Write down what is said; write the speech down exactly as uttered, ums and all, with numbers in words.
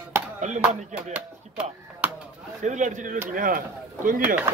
கல்லு மாதிரி நிற்கும் அப்படியே ஸ்டிப்பா. செதில் அடிச்சுட்டு வச்சுங்க தொங்கிடும்.